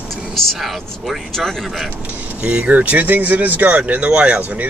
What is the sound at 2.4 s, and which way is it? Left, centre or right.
Speech, right.